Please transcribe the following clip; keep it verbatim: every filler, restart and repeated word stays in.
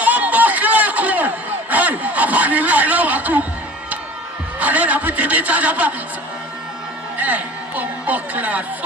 Hey, up on the line, now I cook. And then I put the bitch up. Hey, bumbo clad.